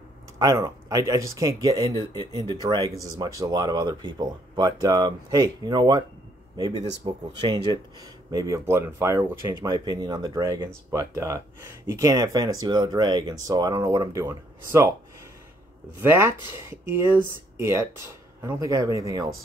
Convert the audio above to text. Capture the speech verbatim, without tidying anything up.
I don't know. I, I just can't get into, into dragons as much as a lot of other people. But, um, hey, you know what? Maybe this book will change it. Maybe Of Blood and Fire will change my opinion on the dragons. But uh, you can't have fantasy without dragons, so I don't know what I'm doing. So, that is it. I don't think I have anything else.